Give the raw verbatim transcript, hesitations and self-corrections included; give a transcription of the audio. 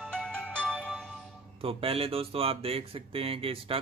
तो पहले दोस्तों आप देख सकते हैं कि स्टक।